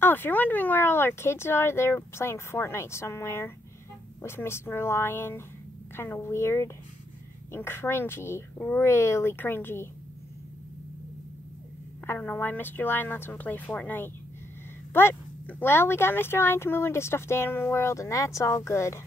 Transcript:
Oh, if you're wondering where all our kids are, they're playing Fortnite somewhere with Mr. Lion. Kind of weird and cringy. Really cringy. I don't know why Mr. Lion lets him play Fortnite. But, well, we got Mr. Lion to move into Stuffed Animal World, and that's all good.